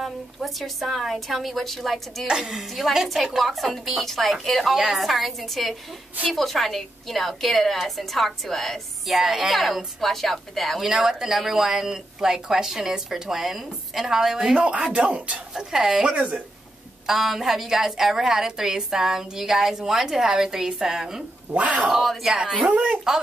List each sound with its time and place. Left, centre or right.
0.0 s a woman's voice: centre
2.2 s a woman's voice: centre
2.5 s a woman's voice: centre
4.7 s a woman's voice: centre
10.8 s a woman's voice: centre
14.7 s speech: right
15.5 s a woman's voice: centre
17.0 s a woman's voice: centre
21.5 s speech: right
21.9 s a woman's voice: centre
22.6 s speech: right